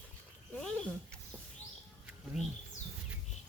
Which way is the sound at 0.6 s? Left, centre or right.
Centre.